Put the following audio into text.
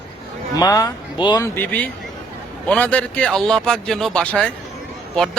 মা, বোন, বিবি, ওনাদেরকে আল্লাহ পাক যেন বাসায় পর্দা।